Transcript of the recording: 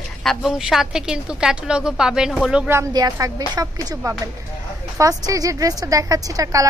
এবং সাথে কিন্তু ক্যাটালগও পাবেন, হোলোগ্রাম দেয়া থাকবে, সব কিছু পাবেন। ফার্স্টে যে ড্রেসটা দেখাচ্ছি, এটার কালার।